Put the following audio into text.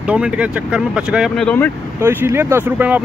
2 minute के चक्कर में बच गए अपने 2 मिनट, तो इसीलिए 10 रुपये में।